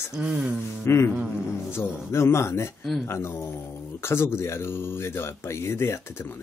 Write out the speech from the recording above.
うん、そう。でもまあね、家族でやる上ではやっぱり家でやっててもね。